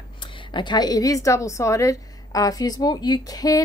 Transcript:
Okay, it is double-sided, fusible. You can